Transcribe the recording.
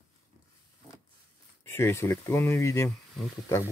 Все есть в электронном виде. Вот так.